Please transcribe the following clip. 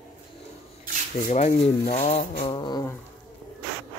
Thì các bác nhìn nó.